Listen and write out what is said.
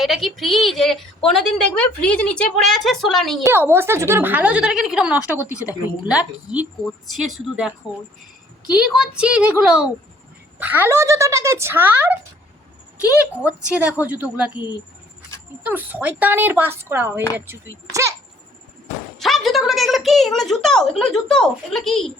এটা কি ফ্রিজ? কোনোদিন দেখবে ফ্রিজ নিচে পড়ে আছে, সোলা নেই। এই অবস্থা জুতোর, ভালো জুতোটাকে কিরকম নষ্ট করতেছে দেখো। এগুলা কি করছে শুধু দেখো, কি করছিস এগুলো? ভালো জুতোটাকে ছাড়, কি করছে দেখো জুতোগুলাকে, একদম শয়তানের বাস করা হয়ে যাচ্ছে তুই। ছে! সব জুতোগুলোকে, এগুলো কি? এগুলো জুতো, এগুলো জুতো, এগুলো কি?